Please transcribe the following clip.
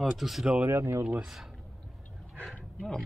Ale tu si dal riadny odles. No.